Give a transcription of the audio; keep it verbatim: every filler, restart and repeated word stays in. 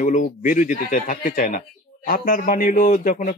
হলো বেরোয় যেতে চায়, থাকতে চায় না। আপনার মানে হলো যখন।